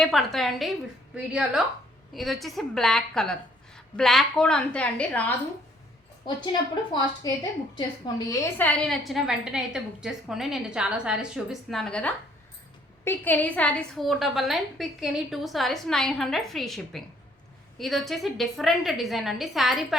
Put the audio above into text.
పడతాయండి వీడియోలో. ఇది వచ్చేసి black colour. Black కూడా అంతే అండి, రాదు. వచ్చినప్పుడు ఫాస్ట్గా అయితే బుక్ చేసుకోండి. ఏ శారీ నచ్చినా వెంటనే అయితే బుక్ చేసుకోండి. నేను చాలా శారీస్ చూపిస్తున్నాను కదా. Pick any sarees 499, pick any two sarees 900, free shipping. ఇది వచ్చేసి డిఫరెంట్ డిజైన్ అండి శారీ.